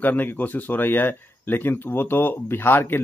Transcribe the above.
करने की कोशिश हो रही है, लेकिन वो तो बिहार के।